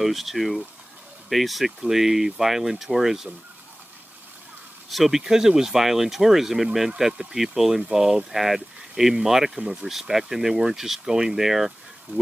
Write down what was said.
Opposed to basically violent tourism. So because it was violent tourism, it meant that the people involved had a modicum of respect and they weren't just going there.